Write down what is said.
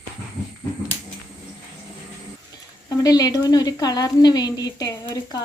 നമ്മുടെ ലഡുവിന് ഒരു കളറിന് വേണ്ടിയിട്ട് ഒരു